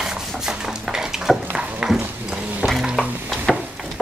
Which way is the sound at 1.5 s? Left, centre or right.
Centre.